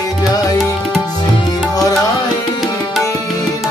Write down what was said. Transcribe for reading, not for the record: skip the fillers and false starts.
যাই স্মৃতি ভরাই।